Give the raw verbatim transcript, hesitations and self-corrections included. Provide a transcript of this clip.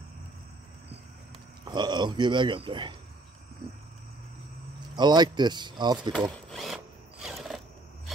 Uh-oh, get back up there. I like this obstacle.